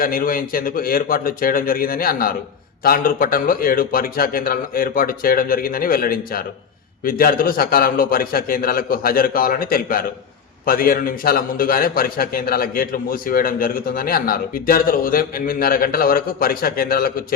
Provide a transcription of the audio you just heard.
నిర్వహించేందుకు ఏర్పాట్లు చేయడం జరిగిందని అన్నారు. తాండూరు పట్టణంలో 7 పరీక్షా కేంద్రాలను ఏర్పాటు చేయడం జరిగిందని వెల్లడించారు. విద్యార్థులు సకాలంలో పరీక్షా కేంద్రాలకు హాజరు కావాలని తెలిపారు. 15 నిమిషాల ముందుగానే పరీక్షా కేంద్రాల గేట్లు మూసివేయడం జరుగుతుందని అన్నారు. విద్యార్థులు ఉదయం 8:30 గంటల వరకు పరీక్షా కేంద్రాలకు.